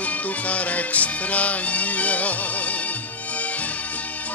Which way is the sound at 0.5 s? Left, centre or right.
Left.